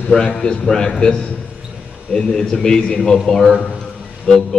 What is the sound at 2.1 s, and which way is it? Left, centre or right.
A man's voice, centre.